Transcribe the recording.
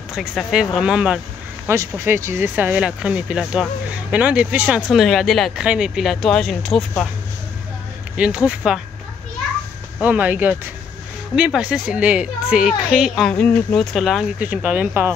Truc, ça fait vraiment mal. Moi, je préfère utiliser ça avec la crème épilatoire. Maintenant, depuis, je suis en train de regarder la crème épilatoire, je ne trouve pas. Je ne trouve pas. Oh my god. Ou bien parce que c'est écrit en une autre langue que je ne parle même pas.